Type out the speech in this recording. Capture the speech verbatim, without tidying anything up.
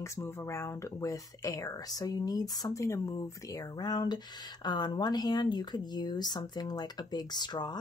Move around with air. So you need something to move the air around. On one hand, you could use something like a big straw.